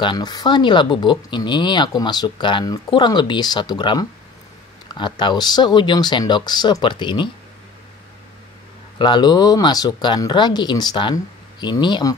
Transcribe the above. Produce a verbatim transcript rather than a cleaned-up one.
Vanila bubuk, ini aku masukkan kurang lebih satu gram atau seujung sendok seperti ini. Lalu masukkan ragi instan, ini.